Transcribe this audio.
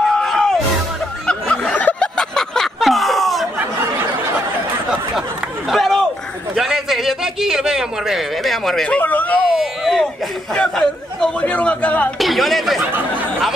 Pero... Yo le enseñé, tranquilo, ven, amor, ven, ven, amor, ven. Solo no. Jefe, nos volvieron a cagar. Yo le enseñé.